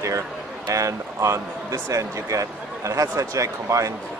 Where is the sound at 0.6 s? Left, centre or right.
Right.